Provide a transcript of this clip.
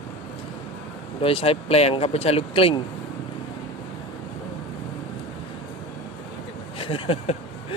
โดยใช้แปรงครับไม่ใช้ลูกกลิ้ง